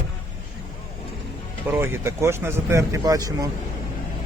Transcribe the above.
Пороги також не затерті, бачимо.